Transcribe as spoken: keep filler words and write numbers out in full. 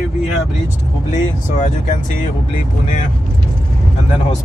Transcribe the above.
We have reached Hubli. So as you can see, Hubli, Pune, and then.